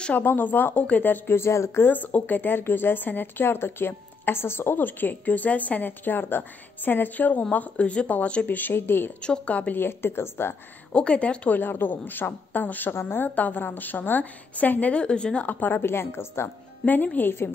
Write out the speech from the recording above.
Şabanova o qədər gözəl qız, o qədər gözəl sənətkardır ki, əsası odur ki, gözəl sənətkardır. Sənətkar olmaq özü balaca bir şey deyil, çox qabiliyyətli qızdır. O qədər toylarda olmuşam. Danışığını, davranışını, səhnədə özünü apara bilən qızdır. Mənim heyfim.